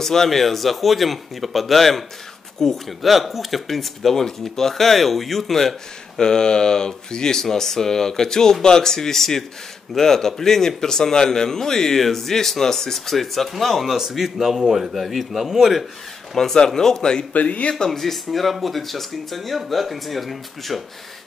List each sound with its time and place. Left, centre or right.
0.0 s speech: centre
3.0 s speech: centre
6.1 s speech: left; by 15.8 s centre
16.5 s speech: centre
17.3 s speech: left
17.8 s speech: centre